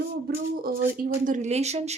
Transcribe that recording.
ಒಬ್ಬರು ಈ ಒಂದು ರಿಲೇಷನ್ಶಿಪ್.